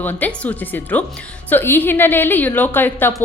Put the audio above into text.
ಸೂಚಿಸಿದ್ರು. So ಈ ಹಿನ್ನೆಲೆಯಲ್ಲಿ ಲೋಕಾಯುಕ್ತ.